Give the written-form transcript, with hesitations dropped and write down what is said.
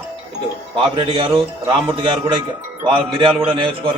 ఇటు పాపిరెడ్డి గారు, రామ్మూర్తి గారు కూడా వారు మిర్యాలగూడ నియోజకవర్గ.